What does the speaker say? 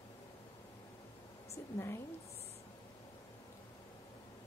Is it nice?